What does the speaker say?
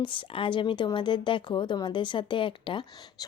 আজ আমি তোমাদের সাথে একটা।